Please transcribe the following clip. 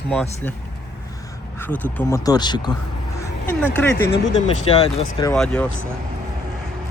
В маслі. Що тут по моторчику? Він накритий, не будемо ще розкривати його все.